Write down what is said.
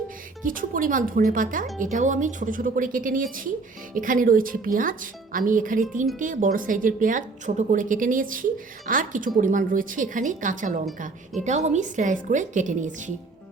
কিছু পরিমাণ ধনেপাতা, এটাও আমি ছোট ছোট করে কেটে নিয়েছি। এখানে রয়েছে পেঁয়াজ, আমি এখানে 3টে বড় সাইজের পেঁয়াজ ছোট করে কেটে নিয়েছি। আর কিছু পরিমাণ রয়েছে এখানে কাঁচা লঙ্কা, এটাও আমি স্লাইস করে কেটে নিয়েছি।